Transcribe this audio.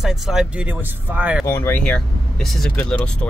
Night's live, dude, it was fire. Going right here. This is a good little store.